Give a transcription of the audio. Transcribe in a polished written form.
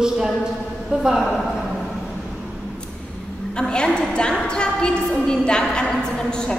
Wohlstand bewahren können. Am Erntedanktag geht es um den Dank an unseren Schöpfer.